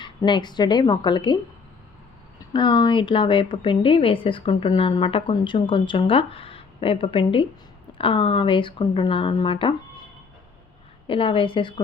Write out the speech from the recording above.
Next day మొక్కలకి ఇట్లా వేపపిండి వేసేసుకుంటున్నాను అనమాట. కొంచెం కొంచెంగా వేపపిండి వేసుకుంటున్నాను అనమాట. ఇలా.